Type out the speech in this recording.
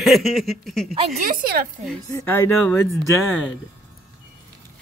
I do see the face. I know, it's dead.